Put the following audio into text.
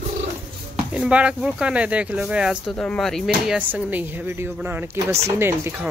इन बालक बुड़का ने देख लो भाई, आज तो हमारी मेरी ऐसंग नहीं है वीडियो बनाने की, बस इन्हें दिखाऊं।